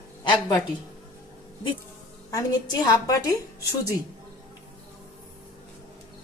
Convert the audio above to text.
এক বাটি। আমি নিচ্ছি হাফ বাটি সুজি।